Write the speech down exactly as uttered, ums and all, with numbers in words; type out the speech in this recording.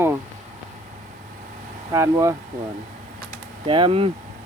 ผ่านบ่ส่วน แจม